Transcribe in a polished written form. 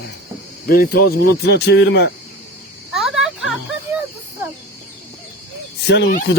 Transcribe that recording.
Beni toz bulutuna çevirme. Aa, ben kalkamıyordum. Sen uykuda.